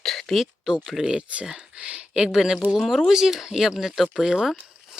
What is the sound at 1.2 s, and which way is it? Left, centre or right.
Speech, right.